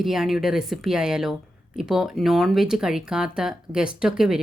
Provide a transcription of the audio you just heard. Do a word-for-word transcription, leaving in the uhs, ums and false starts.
ബിരിയാണിയുടെ റെസിപ്പി ആയാലോ? ഇപ്പോൾ നോൺ വെജ് കഴിക്കാത്ത ഗസ്റ്റൊക്കെ വരും.